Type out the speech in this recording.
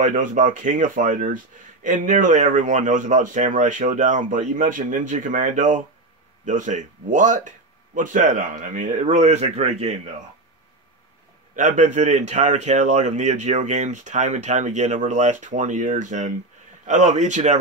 Knows about King of Fighters, and nearly everyone knows about Samurai Shodown, but you mentioned Ninja Commando, they'll say, what? What's that on? I mean, it really is a great game, though. I've been through the entire catalog of Neo Geo games time and time again over the last 20 years, and I love each and every